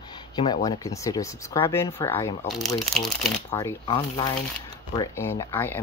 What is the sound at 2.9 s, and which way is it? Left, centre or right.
Speech, centre.